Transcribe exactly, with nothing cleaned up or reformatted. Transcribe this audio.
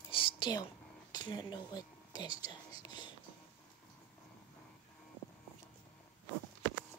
Still do not know what this does.